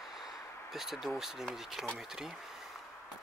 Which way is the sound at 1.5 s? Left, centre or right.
Centre.